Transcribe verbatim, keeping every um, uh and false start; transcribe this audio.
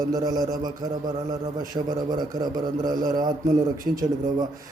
అందరాల రబ కరబరల రబ శబర బర కరబరంద్రాల ఆత్మలు రక్షించండి ప్రభా.